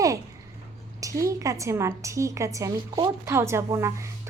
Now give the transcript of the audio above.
ঠিক আছে মা, ঠিক আছে, আমি কোথাও যাব না।